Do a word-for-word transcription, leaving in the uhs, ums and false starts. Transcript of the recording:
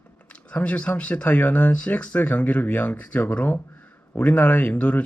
삼십삼 씨 타이어는 씨엑스 경기를 위한 규격으로 우리나라의 임도를